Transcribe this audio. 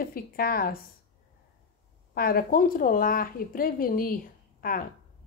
Eficaz para controlar e prevenir a